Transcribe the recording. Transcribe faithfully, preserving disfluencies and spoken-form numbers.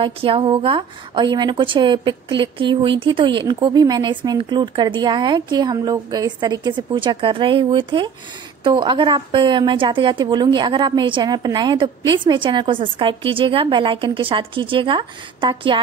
किया होगा। और ये मैंने कुछ पिक क्लिक की हुई थी तो ये इनको भी मैंने इसमें इंक्लूड कर दिया है कि हम लोग इस तरीके से पूजा कर रहे हुए थे। तो अगर आप, मैं जाते जाते बोलूँगी, अगर आप मेरे चैनल पर नए हैं तो प्लीज़ मेरे चैनल को सब्सक्राइब कीजिएगा, बेल आइकन के साथ कीजिएगा, ताकि।